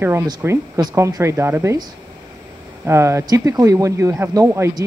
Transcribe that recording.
Here on the screen, Coscom Trade Database. Typically, when you have no idea